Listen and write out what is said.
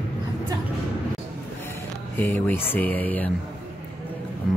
Here we see a